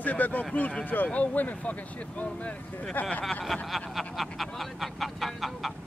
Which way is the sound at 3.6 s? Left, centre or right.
Centre.